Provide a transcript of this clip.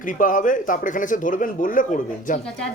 কৃপা হবে। তারপরে এখানে এসে ধরবেন, বললে করবেন, যান। ঠিক আছে। আর।